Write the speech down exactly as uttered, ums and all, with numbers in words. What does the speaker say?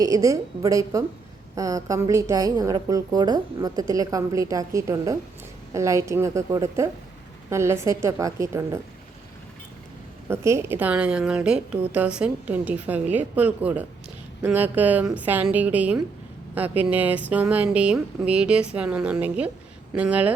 ഇത് ഇവിടെ ഇപ്പം കംപ്ലീറ്റായി. ഞങ്ങളുടെ പുൽക്കൂട് മൊത്തത്തിൽ കംപ്ലീറ്റ് ആക്കിയിട്ടുണ്ട്. ലൈറ്റിംഗ് ഒക്കെ കൊടുത്ത് നല്ല സെറ്റപ്പ് ആക്കിയിട്ടുണ്ട്. ഓക്കെ, ഇതാണ് ഞങ്ങളുടെ two thousand twenty ഫൈവിലെ പുൽക്കൂട്. നിങ്ങൾക്ക് സാൻഡിയുടെയും പിന്നെ സ്നോമാന്റെയും വീഡിയോസ് വേണമെന്നുണ്ടെങ്കിൽ നിങ്ങൾ.